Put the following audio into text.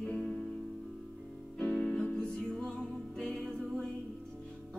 No, 'cause you won't bear the weight.